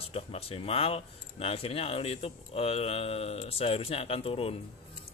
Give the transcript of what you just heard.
Sudah maksimal. Nah, akhirnya oli itu seharusnya akan turun.